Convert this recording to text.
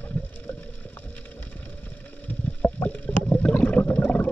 (no speech)